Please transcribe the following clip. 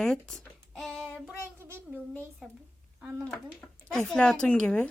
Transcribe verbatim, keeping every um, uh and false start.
Evet. Ee, bu rengi bilmiyorum, neyse bu. Anlamadım. Başka Eflatun gibi.